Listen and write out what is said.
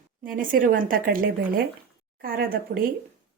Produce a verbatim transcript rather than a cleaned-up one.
ನೆನೆಸಿರುವಂಥ ಕಡಲೆಬೇಳೆ, ಖಾರದ ಪುಡಿ.